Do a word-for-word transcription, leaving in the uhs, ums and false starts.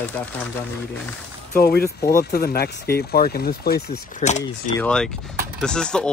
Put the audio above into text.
After I'm done eating. So we just pulled up to the next skate park, and this place is crazy. Like, this is the old